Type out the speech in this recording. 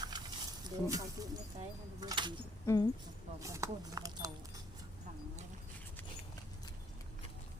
เดี๋ยวเขาจุไม่ไกลเขาจะไปกิน ตอนกันก้นแล้วเขาขังไว้